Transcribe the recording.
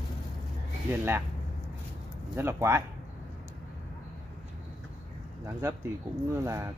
Liên lạc rất là quái. Dáng dấp thì cũng là.